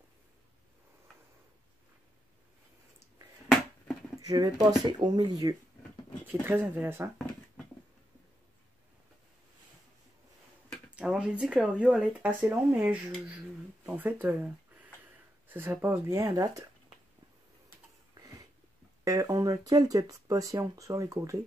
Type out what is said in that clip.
Je vais passer au milieu, qui est très intéressant. Alors j'ai dit que le review allait être assez long, mais en fait, ça passe bien à date. On a quelques petites potions sur les côtés.